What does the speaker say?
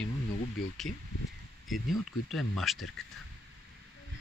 Има много билки, едни от които е мащерката.